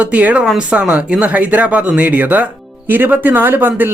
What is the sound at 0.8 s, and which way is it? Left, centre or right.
Speech, right.